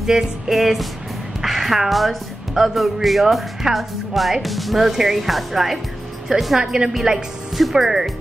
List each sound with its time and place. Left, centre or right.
0.0 s speech: centre
6.6 s speech: centre
6.9 s speech: centre